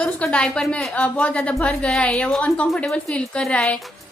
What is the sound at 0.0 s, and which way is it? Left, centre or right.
A woman's voice, centre.